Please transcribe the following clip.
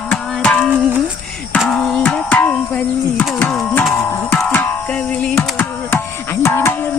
മാരൻ മുല്ലപ്പൂമ്പല്ലിയോ മുത്തിക്കവിളിയോ അല്ലിമലർ.